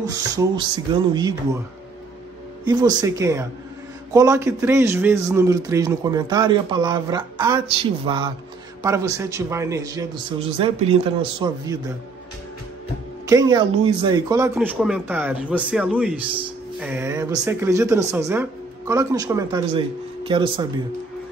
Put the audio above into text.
Sou o Cigano Igor. E você quem é? Coloque 3 vezes o número 3 no comentário e a palavra ativar, para você ativar a energia do seu José Pelintra na sua vida. Quem é a luz aí? Coloque nos comentários. Você é a luz? É, você acredita no São Zé? Coloque nos comentários aí, quero saber.